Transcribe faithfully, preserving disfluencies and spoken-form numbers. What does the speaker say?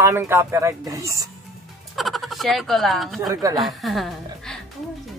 Kaming copyright, guys. Share ko lang. Share ko lang.